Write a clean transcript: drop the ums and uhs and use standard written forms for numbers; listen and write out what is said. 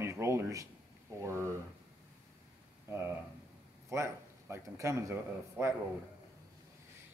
These rollers or flat, like them Cummins, a flat roller.